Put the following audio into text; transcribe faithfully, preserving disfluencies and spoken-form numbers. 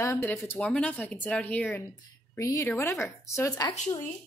That if it's warm enough, I can sit out here and read or whatever. So it's actually